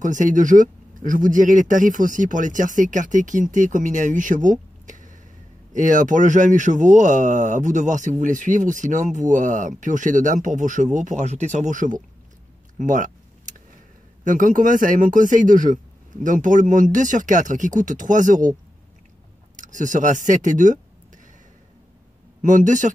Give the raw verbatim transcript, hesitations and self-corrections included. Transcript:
Conseil de jeu. Je vous dirai les tarifs aussi pour les tiercés, quartés, quintés combinés à huit chevaux. Et euh, pour le jeu à huit chevaux, euh, à vous de voir si vous voulez suivre ou sinon vous euh, piochez dedans pour vos chevaux, pour ajouter sur vos chevaux. Voilà. Donc on commence avec mon conseil de jeu. Donc pour le, mon deux sur quatre qui coûte trois euros, ce sera sept et deux. Mon deux sur